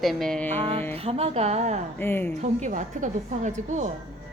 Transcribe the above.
때문에. 아, 가마가 네. 전기 와트가 높아가지고.